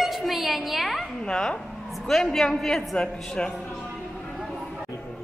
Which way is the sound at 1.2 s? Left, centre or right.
Centre.